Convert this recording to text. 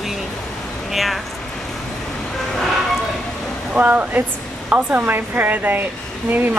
Yeah. Well, it's also my prayer that maybe